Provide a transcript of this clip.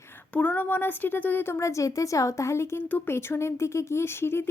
পুরনো মনাস্ট্রিটা যদি তোমরা যেতে চাও তাহলে কিন্তু পেছনের দিকে গিয়ে সিঁড়ি।